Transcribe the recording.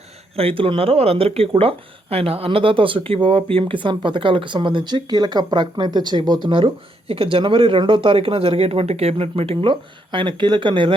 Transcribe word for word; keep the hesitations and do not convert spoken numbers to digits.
రైతులు ఉన్నారో వారందరికీ కూడా ఆయన అన్నదాత సుఖీభవ, పిఎం కిసాన్ పథకాలకు సంబంధించి కీలక ప్రకటన అయితే చేయబోతున్నారు. ఇక జనవరి రెండో తారీఖున జరిగేటువంటి కేబినెట్ మీటింగ్లో ఆయన కీలక నిర్ణయం.